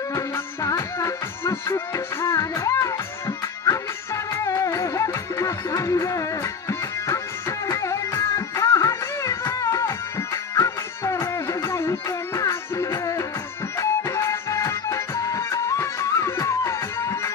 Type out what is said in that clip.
নয়ন বাঁকা মাসুক সারে, আমি তোরে না ছাড়িব, আমি তোরে না ছাড়িব, আমি তোরে যাইতে না দিব।